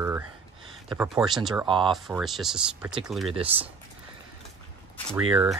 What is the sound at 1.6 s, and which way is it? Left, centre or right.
Speech, centre.